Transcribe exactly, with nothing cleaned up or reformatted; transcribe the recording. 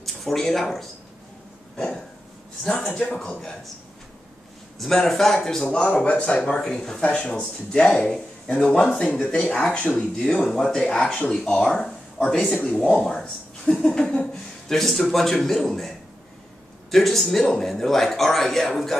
forty-eight hours. Yeah. It's not that difficult, guys. As a matter of fact, there's a lot of website marketing professionals today, and the one thing that they actually do and what they actually are, are basically Walmarts. They're just a bunch of middlemen. They're just middlemen. They're like, all right, yeah, we've got